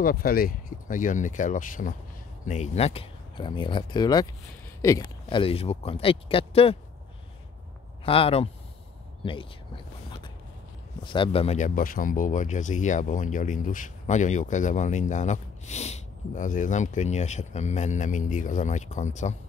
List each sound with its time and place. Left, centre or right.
0.0 s speech: left; by 4.3 s centre
5.3 s speech: left
8.0 s speech: left
11.1 s speech: left